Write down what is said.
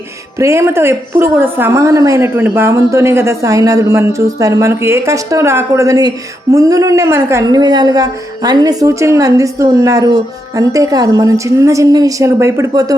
ప్రేమతో ఎప్పుడు కూడా సమానమైనటువంటి భావంతోనే కదా సాయినాథుడు మనం చూస్తారు. మనకు ఏ కష్టం రాకూడదని ముందు నుండే మనకు అన్ని విధాలుగా అన్ని సూచనలు అందిస్తూ ఉన్నారు. అంతేకాదు, మనం చిన్న చిన్న విషయాలు భయపడిపోతూ.